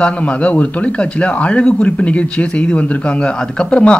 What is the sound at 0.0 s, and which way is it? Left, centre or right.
A man's voice, left.